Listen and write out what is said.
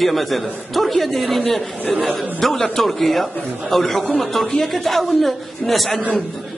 مثلا تركيا دايرين الدولة التركية أو الحكومة التركية كتعاون الناس عندهم.